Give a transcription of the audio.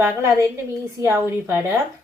அது இன்னும் ஈஸியாக உரிபடும்.